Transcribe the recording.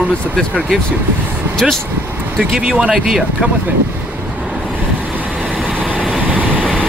That this car gives you. Just to give you an idea, come with me.